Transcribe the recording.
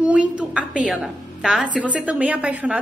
Muito a pena, tá? Se você também é apaixonado